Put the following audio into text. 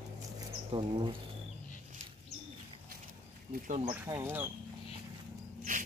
ต้นนี้ มีต้นมะแข้งแล้ว